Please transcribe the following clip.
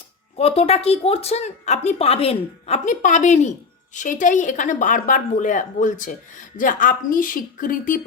কতটা কি করছেন আপনি পাবেন, আপনি পাবেনই, সেটাই এখানে বারবার বলছে যে আপনি স্বীকৃতি।